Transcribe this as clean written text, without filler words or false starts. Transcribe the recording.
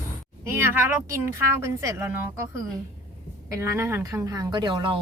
นี่นะคะ เรากินข้าวกันเสร็จแล้วเนาะก็คือ เป็นร้านอาหารข้างทางก็เดี๋ยวเรา